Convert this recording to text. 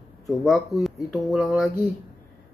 Coba aku hitung ulang lagi.